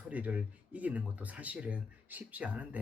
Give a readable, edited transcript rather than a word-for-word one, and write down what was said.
소리를 이기는 것도 사실은 쉽지 않은데.